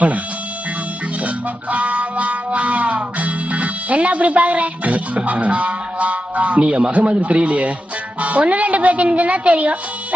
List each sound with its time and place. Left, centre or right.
1.7 s music: right
8.2 s speech: right